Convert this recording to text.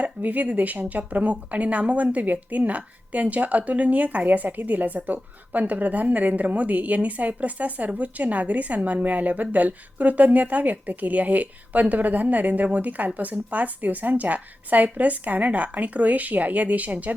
विविध देशांच्या प्रमुख आणि नामवंत व्यक्तींना त्यांच्या अतुलनीय कार्यासाठी दिला जातो. पंतप्रधान नरेंद्र मोदी यांनी सायप्रसचा सर्वोच्च नागरी सन्मान मिळाल्याबद्दल कृतज्ञता व्यक्त केली आहे. पंतप्रधान नरेंद्र मोदी कालपासून 5 दिवसांच्या सायप्रस, कॅनडा आणि क्रोएशिया या देशांच्या.